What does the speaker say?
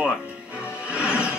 One.